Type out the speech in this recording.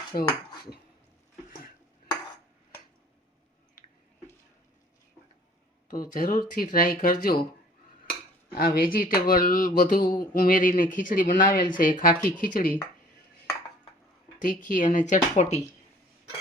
તો જરૂરથી ટ્રાય કરજો. આ વેજીટેબલ બધું ઉમેરીને ખીચડી બનાવેલ છે, ખાખી ખીચડી, તીખી અને ચટપટી.